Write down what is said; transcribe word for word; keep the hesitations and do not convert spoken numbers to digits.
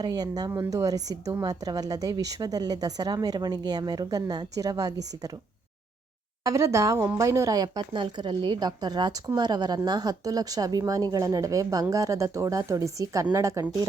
ಪರಂಪರೆಯನ್ನ ಮುಂದುವರಿಸಿದ್ದು ಮಾತ್ರವಲ್ಲದೆ ವಿಶ್ವದಲ್ಲೇ ದಸರಾ ಮೆರವಣಿಗೆಯ ಮೆರುಗನ್ನ ಚಿರವಾಗಿಸಿದರು. ಸಾವಿರದ ಒಂಬೈನೂರ ಎಪ್ಪತ್ನಾಲ್ಕರಲ್ಲಿ ಡಾಕ್ಟರ್ ರಾಜ್ಕುಮಾರ್ ಅವರನ್ನ ಹತ್ತು ಲಕ್ಷ ಅಭಿಮಾನಿಗಳ ನಡುವೆ ಬಂಗಾರದ ತೋಡ ತೊಡಿಸಿ ಕನ್ನಡ ಕಂಠೀರವ.